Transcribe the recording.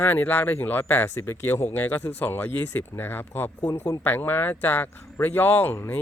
5นี่ลากได้ถึง 180ไปเกียร์ 6 ไงก็ถึง220 นะครับ ขอบคุณคุณแปงมาจากระยองน